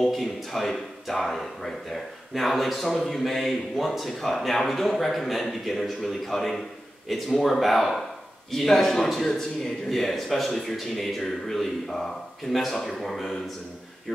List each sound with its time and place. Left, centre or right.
0.0 s a man's voice: centre